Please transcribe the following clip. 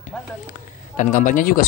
Dan gambarnya juga.